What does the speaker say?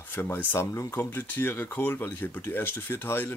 für mei Sammlung komplettiere geholt, weil ich hab die erschte vier Teile.